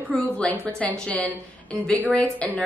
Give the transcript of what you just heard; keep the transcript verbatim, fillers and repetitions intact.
Improve length retention, invigorates and